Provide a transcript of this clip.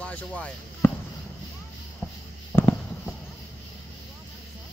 Elijah Wyatt.